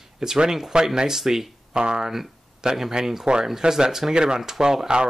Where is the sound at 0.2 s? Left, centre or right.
Centre.